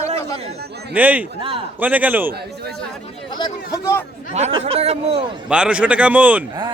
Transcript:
নেই, কোনে গেল? 1200 টাকা মন।